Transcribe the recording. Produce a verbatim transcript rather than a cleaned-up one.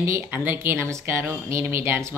అండి, అందరికీ నమస్కారం. నేను మీ డాన్స్.